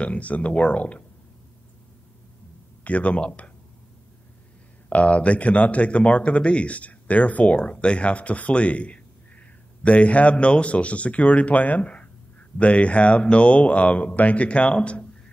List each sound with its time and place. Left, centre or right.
0.0 s speech: left
2.8 s speech: left
4.8 s speech: left